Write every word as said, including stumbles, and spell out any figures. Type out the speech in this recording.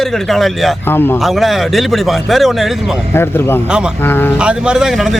இருக்காங்களா இல்லையா? ஆமாம். அவங்களாம் டெலி பண்ணிப்பாங்க, பேரே ஒன்று எழுதிருப்பாங்க. எடுத்துருப்பாங்க. ஆமாம். ஆ. அது மாதிரி தான் இங்கே நடந்து.